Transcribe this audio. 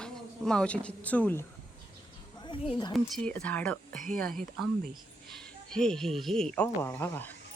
मावशीची चूल आणि झाडांची झाडं. हे आहेत आंबे. हे हे हे, ओ वा वा वा.